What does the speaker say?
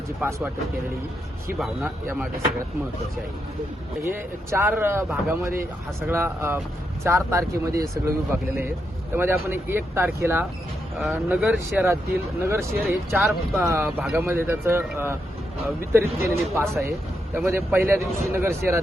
जी pass वाटप केलेली ही भावना यामागे सगळ्यात महत्त्वाची आहे. हे चार भागामध्ये हा सगळा 4 तारखेमध्ये हे सगळं विभागलेलं आहे. त्यामध्ये आपण 1 तारखेला नगर शहरातील, नगर शहर हे चार भागामध्ये त्याचं वितरित केलेली पास आहे. त्यामध्ये पहिल्या दिवशी नगर शहरात.